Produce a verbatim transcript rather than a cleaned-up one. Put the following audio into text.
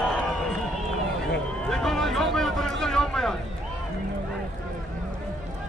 Ikkovlar yonma-yon turingizlar, yonma-yon.